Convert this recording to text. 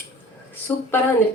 சூப்பராக வந்துட்டு.